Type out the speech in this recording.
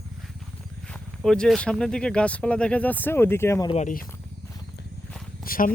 ওই যে সামনের দিকে গাছপালা দেখা যাচ্ছে, ওইদিকে আমার বাড়ি। সামনে।